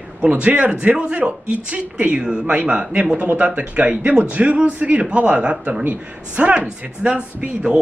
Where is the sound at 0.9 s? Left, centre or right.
Centre.